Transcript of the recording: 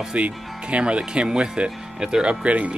Off the camera that came with it. If they're upgrading an